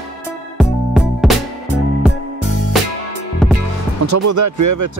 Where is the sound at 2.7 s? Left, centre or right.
Centre.